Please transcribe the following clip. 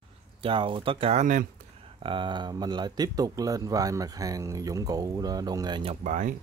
Chào tất cả anh em, mình lại tiếp tục lên vài mặt hàng dụng cụ đồ nghề Nhật Bãi.